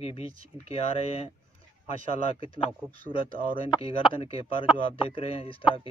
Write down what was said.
के बीच इनके आ रहे हैं। माशाल्लाह कितना खूबसूरत। और इनकी गर्दन के पर जो आप देख रहे हैं इस तरह के।